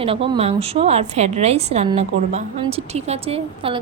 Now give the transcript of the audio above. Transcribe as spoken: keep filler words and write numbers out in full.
এরকম মাংস আর fried rice রান্না করবা। আমি বলছি ঠিক আছে তাহলে।